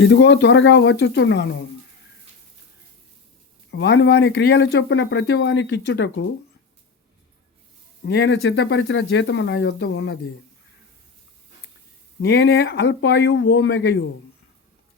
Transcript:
ఇదిగో త్వరగా వచ్చుచున్నాను. వాని వాని క్రియల చొప్పున ప్రతి వానికి ఇచ్చుటకు నేను సిద్ధపరిచిన జీతము నా యొద్ద ఉన్నది. నేనే అల్పాయు ఓమెగయు.